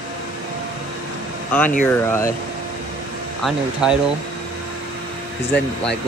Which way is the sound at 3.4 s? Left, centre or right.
Centre.